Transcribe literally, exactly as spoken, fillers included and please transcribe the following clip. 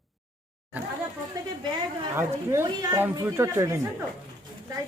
আজকে computer training.